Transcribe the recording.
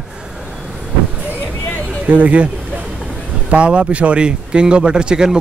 ये देखिए Pawa Peshawari king of butter chicken.